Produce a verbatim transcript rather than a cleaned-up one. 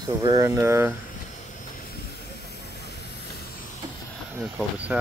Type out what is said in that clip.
So we're in the, in a cul-de-sac.